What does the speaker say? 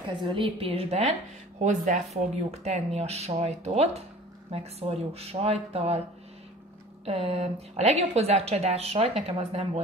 Következő lépésben hozzá fogjuk tenni a sajtot, megszórjuk sajttal. A legjobb hozzá a cheddar sajt, nekem az nem volt.